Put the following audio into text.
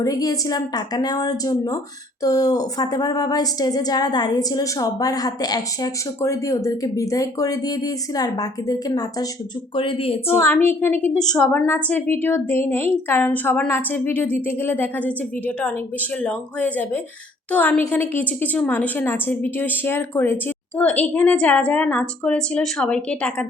গিয়েছিলাম টাকা নেওয়ার জন্য। তো ফাতেমার বাবা স্টেজে যারা দাঁড়িয়েছিল সবার হাতে 100 100 করে দিয়ে ওদেরকে বিদায় করে দিয়ে দিয়েছিল, আর বাকিদেরকে নাচার সুযোগ করে দিয়েছে। তো আমি এখানে কিন্তু সবার নাচের ভিডিও দেই নাই, কারণ সবার নাচের ভিডিও দিতে গেলে দেখা যাচ্ছে ভিডিওটা অনেক বেশি লং হয়ে যাবে। তো আমি এখানে কিছু কিছু মানুষের নাচের ভিডিও শেয়ার করেছি। তো এখানে যারা যারা নাচ করেছিল সবাইকে টাকা।